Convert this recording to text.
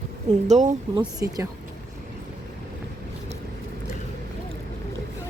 До Мост-Сіті.